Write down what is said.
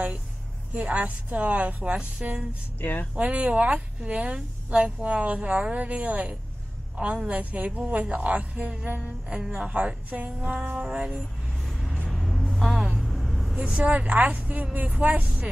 Like, he asked a lot of questions. Yeah. When he walked in, like when I was already like on the table with the oxygen and the heart thing on already, he started asking me questions.